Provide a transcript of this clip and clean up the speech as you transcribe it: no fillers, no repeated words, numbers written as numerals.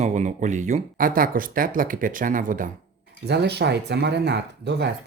Олію, а також тепла кип'ячена вода. Залишається маринад довести.